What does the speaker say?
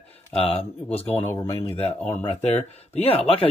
Was going over mainly that arm right there. But yeah, like I